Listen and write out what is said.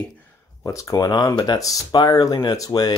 What's going on, but that's spiraling its way.